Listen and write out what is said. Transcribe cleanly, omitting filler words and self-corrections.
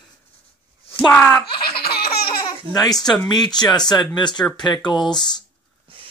Bop! Nice to meet ya, said Mr. Pickles.